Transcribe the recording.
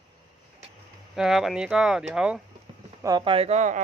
นะครับ อันนี้ก็เดี๋ยว ต่อไปก็เอา